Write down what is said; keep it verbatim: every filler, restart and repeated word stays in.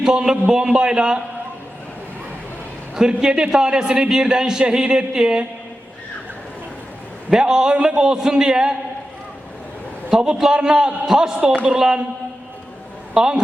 Tonluk bombayla kırk yedi tanesini birden şehit etti ve ağırlık olsun diye tabutlarına taş doldurulan Ankara.